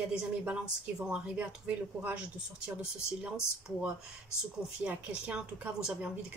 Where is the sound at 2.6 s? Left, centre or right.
Centre.